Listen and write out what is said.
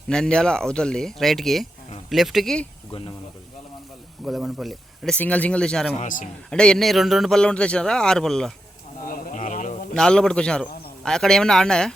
నంద్యాల అవతల్ది రైట్కి, లెఫ్ట్కి గొల్లమనపల్లి. అంటే సింగిల్ సింగిల్ తెచ్చినారేమో. అంటే ఎన్ని రెండు రెండు పళ్ళు ఉంటే తెచ్చినారా, ఆరు పళ్ళు? నాలుగులో పట్టుకొచ్చినారు. అక్కడ ఏమైనా ఆడినాయా?